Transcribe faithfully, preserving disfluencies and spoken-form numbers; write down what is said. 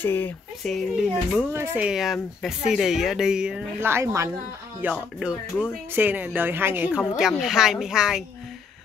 Xe xe đi mình mướn xe Mercedes đi lái mạnh dọ được. Xe này đời hai không hai hai.